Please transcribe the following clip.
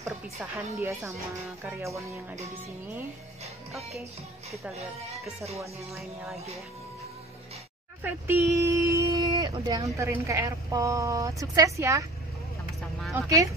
Perpisahan dia sama karyawan yang ada di sini. Oke, kita lihat keseruan yang lainnya lagi ya. Feti udah anterin ke airport. Sukses ya. Sama-sama. Oke.